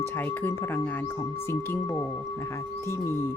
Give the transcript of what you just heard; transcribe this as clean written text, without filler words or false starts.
ใช้คลื่นพลังงานของ Singing Bowl นะคะที่มี